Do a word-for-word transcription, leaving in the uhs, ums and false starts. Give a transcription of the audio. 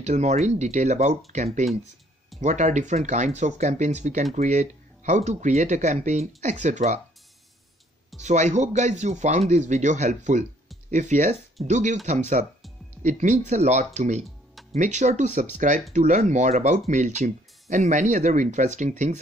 Little more in detail about campaigns, what are different kinds of campaigns we can create, how to create a campaign, et cetera. So I hope guys you found this video helpful. If yes, do give thumbs up. It means a lot to me. Make sure to subscribe to learn more about MailChimp and many other interesting things.